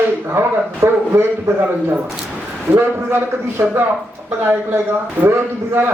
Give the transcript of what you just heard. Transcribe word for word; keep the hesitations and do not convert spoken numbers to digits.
घाव घातला तो वेट बिगालांच्यावर. वेट बिगाल कधी शब्द आपण ऐकलाय का? वेट बिगाल.